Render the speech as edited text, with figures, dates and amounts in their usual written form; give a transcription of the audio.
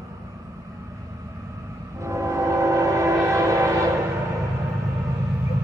(no speech)